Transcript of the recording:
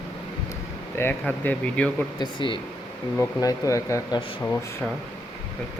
এক হাত দিয়ে ভিডিও করতেছি, লোক নাই তো, একা একা সমস্যা।